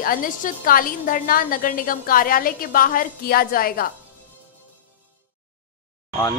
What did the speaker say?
अनिश्चितकालीन धरना नगर निगम कार्यालय के बाहर किया जाएगा।